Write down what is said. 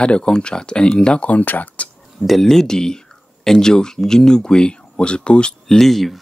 Had a contract, and in that contract, the lady, Angel Unigwe, was supposed to live.